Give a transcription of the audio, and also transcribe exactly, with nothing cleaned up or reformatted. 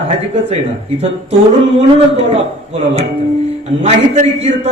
साहजिकच आहे ना, इथं तोलून मोलूनच बोला बोलावं लागतं. आणि नाहीतरी कीर्तन.